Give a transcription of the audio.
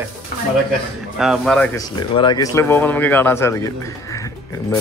മറാക്കേഷിൽ പോകുമ്പോൾ നമുക്ക് കാണാൻ സാധിക്കും.